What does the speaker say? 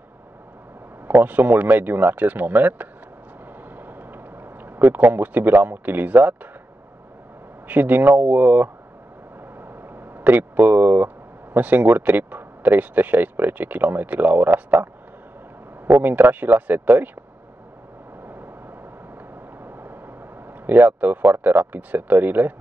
Consumul mediu în acest moment, cât combustibil am utilizat și din nou trip, un singur trip, 316 km la ora asta. Vom intra și la setări. Iată foarte rapid setările.